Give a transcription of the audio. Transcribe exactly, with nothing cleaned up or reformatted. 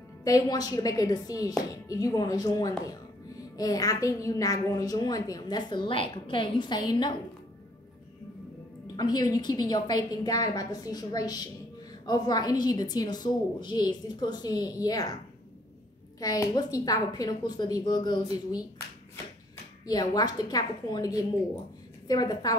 They want you to make a decision if you're gonna join them. And I think you're not gonna join them. That's a lack, okay? You saying no. I'm hearing you keeping your faith in God about the situation. Overall energy, the Ten of Swords. Yes, this person, yeah. Okay, what's the Five of Pentacles for the Virgos this week? Yeah, watch the Capricorn to get more. Feel like the Five